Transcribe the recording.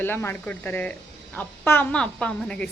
ಎಲ್ಲ ಮಾಡ್ಕೊಡ್ತಾರೆ. ಅಪ್ಪ ಅಮ್ಮ, ಅಪ್ಪ ಅಮ್ಮನಿಗೆ.